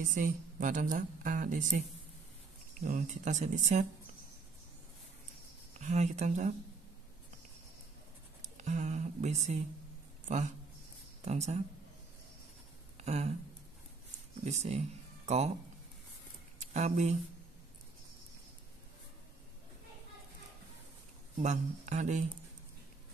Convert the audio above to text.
C và tam giác ADC. Rồi thì ta sẽ đi xét hai cái tam giác ABC và tam giác ABC có AB bằng AD.